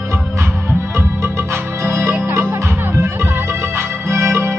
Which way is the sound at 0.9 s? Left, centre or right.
Right.